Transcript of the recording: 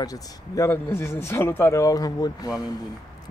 Faceți? Iară ne zis salutare, oameni buni. Oameni buni.